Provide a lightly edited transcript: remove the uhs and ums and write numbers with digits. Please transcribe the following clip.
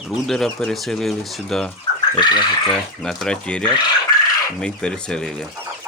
Брудера переселили сюди. Якраз це на третій ряд ми й переселили.